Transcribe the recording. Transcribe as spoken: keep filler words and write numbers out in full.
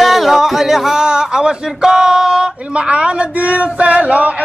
Loo celihaa awashirko ilmacaana diida see loo.